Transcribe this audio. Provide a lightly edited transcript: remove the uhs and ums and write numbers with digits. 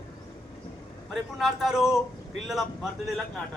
మరి ఎప్పుడు నాటుతారు? పిల్లల బర్త్డేలకు నాటాలి.